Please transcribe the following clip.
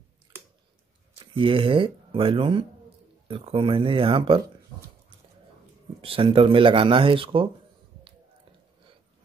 ये है बैलून, इसको मैंने यहाँ पर सेंटर में लगाना है इसको।